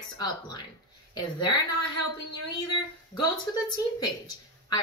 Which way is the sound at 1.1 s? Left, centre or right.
Centre.